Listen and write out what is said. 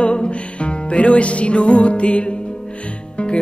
Pero es inútil.